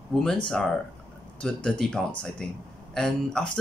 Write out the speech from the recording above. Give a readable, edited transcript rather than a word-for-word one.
Women's are 30 pounds, I think. And after